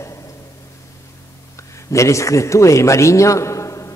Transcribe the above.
Nelle scritture il maligno.